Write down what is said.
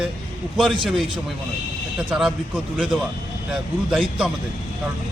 উপহার হিসেবে এই সময় মনে হয় একটা চারা বৃক্ষ তুলে দেওয়া এটা গুরু দায়িত্ব আমাদের, কারণ।